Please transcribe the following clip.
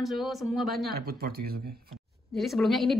Oh, semua banyak. I put Portuguese, okay? Jadi sebelumnya ini.